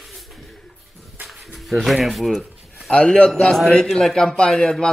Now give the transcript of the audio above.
Сейчас Женя будет. Алло, да, строительная компания 2.